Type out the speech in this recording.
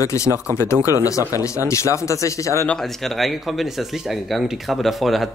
Wirklich noch komplett dunkel und da ist noch kein Licht an. Die schlafen tatsächlich alle noch. Als ich gerade reingekommen bin, ist das Licht angegangen und die Krabbe da vorne hat